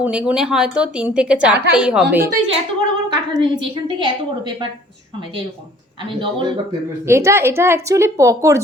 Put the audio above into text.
গুনে গুনে হয়তো 3 থেকে 4টেই হবে। অন্তত এই যে এত বড় বড় কাঁঠাল ভেঙেছি, এখান থেকে এত বড় পেপার সমেত এরকম আমি ডবল। এটা অ্যাকচুয়ালি পকর।